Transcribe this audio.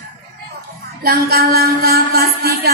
Langkah-langkah pastikan.